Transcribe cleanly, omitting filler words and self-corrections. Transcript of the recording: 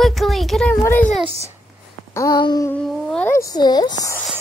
Quickly, Kadeem, what is this? What is this?